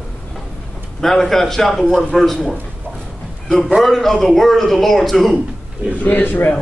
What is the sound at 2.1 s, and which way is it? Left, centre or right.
Speech, centre.